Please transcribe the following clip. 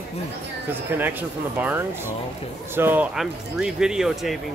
Because the connection from the barns. Oh, okay. So I'm re-videotaping.